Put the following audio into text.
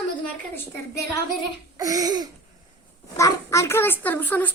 Almadım arkadaşlar, berabere. Arkadaşlar bu sonuç.